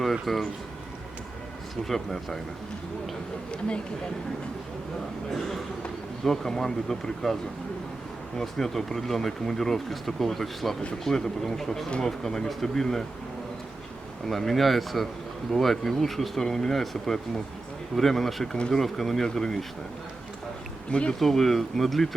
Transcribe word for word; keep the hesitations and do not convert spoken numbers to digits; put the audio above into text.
Это служебная тайна. А на який термін? До команды, до приказа. У нас нет определенной командировки с такого-то числа по такое-то, потому что обстановка, она нестабильная, она меняется, бывает, не в лучшую сторону меняется, поэтому время нашей командировки, оно не ограниченное. Мы готовы на длительное.